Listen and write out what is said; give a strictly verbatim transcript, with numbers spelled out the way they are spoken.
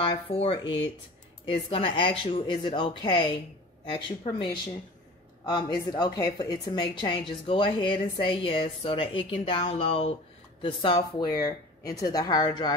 For it, it's gonna ask you, is it okay? Ask you permission. Um, is it okay for it to make changes? Go ahead and say yes so that it can download the software into the hard drive.